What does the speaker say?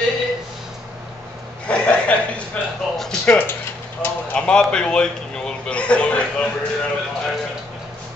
I might be leaking a little bit of fluid over here out of my hand.